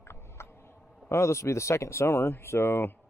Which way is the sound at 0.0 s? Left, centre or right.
Left.